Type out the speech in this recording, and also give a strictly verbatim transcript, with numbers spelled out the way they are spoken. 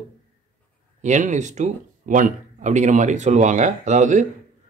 N is to one அப்படிங்கிற மாதிரி சொல்லுவாங்க. அதாவது.